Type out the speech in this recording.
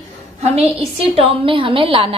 हमें इसी टर्म में हमें लाना।